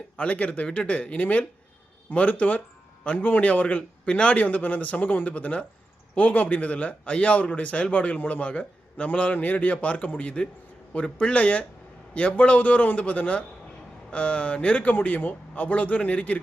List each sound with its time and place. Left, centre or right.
0.2 s speech: left